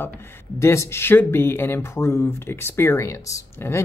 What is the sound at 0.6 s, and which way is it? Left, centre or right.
Speech, left.